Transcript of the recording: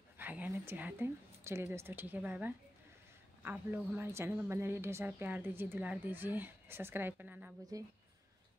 भाई ना चिढ़ाते हैं। चलिए दोस्तों ठीक है, बाय बाय। आप लोग हमारे चैनल में बने रहिए, ढेर सारा प्यार दीजिए, दुलार दीजिए, सब्सक्राइब करना ना भूलिए।